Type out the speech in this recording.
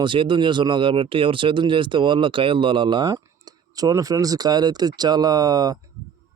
సేద్యం చేస్తున్నాం కాబట్టి ఎవరు సేద్యం చేస్తే వాళ్ళ కాయలు తోలాలా. చూడండి ఫ్రెండ్స్, కాయలు అయితే చాలా.